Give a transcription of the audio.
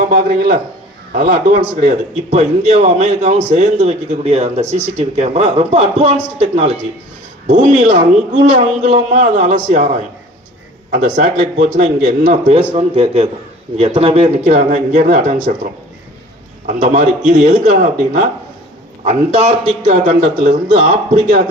பார்க்குறீங்களா, அதெல்லாம் அட்வான்ஸ் கிடையாது. இப்போ இந்தியாவும் அமெரிக்காவும் சேர்ந்து வைக்கக்கூடிய அந்த சிசிடிவி கேமரா ரொம்ப அட்வான்ஸ்டு டெக்னாலஜி. பூமியில் அங்குல அங்குலமாக அதை அலசி ஆராயும். அந்த சேட்டலைட் போச்சுன்னா இங்கே என்ன பேசுகிறோன்னு கேட்கும். இங்கே எத்தனை பேர் நிற்கிறாங்க, இங்கேருந்து அட்டண்டன்ஸ் எடுத்துரும். அந்த மாதிரி இது எதுக்காக அப்படின்னா, அண்டார்டிகா கண்டத்திலிருந்து ஆப்பிரிக்கா.